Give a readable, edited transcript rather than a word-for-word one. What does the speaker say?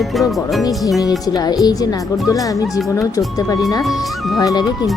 পুরো গরমে ঘেমে গেছিলো। আর এই যে নাগরদোলা, আমি জীবনেও চড়তে পারি না, ভয় লাগে, কিন্তু।